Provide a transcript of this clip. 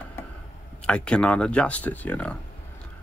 I cannot adjust it, you know.